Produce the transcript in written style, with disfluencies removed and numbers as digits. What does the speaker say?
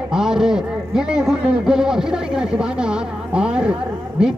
ᱟᱨ ᱧᱮᱞᱮ ᱵᱚᱱ ᱜᱳᱞ ᱣᱟᱯᱥᱤ ᱫᱟᱲᱮ ᱠᱟᱱᱟ ᱥᱮ ᱵᱟᱝᱟ᱾ ᱟᱨ ᱢᱤᱫ।